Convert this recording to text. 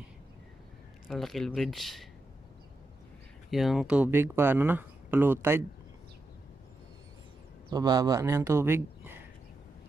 Al Nakheel Bridge. Yung tubig paano na? Low tide. Mababa na yung tubig.